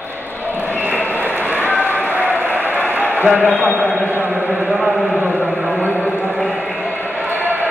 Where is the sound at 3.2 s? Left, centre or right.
Right.